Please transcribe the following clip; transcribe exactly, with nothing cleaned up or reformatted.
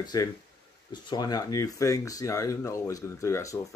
In, just trying out new things, you know, you're not always going to do that sort of thing.